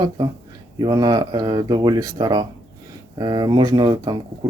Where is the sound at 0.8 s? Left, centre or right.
Centre.